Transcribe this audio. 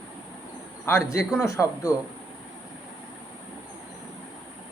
আর যে কোনো শব্দ।